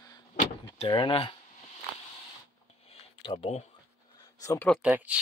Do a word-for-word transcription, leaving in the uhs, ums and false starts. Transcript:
Interna. Tá bom? Sunprotect.